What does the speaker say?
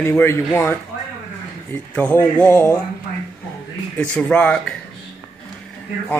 Anywhere you want. The whole wall, it's a rock.